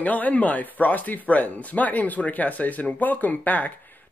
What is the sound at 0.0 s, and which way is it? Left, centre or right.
Speech, left.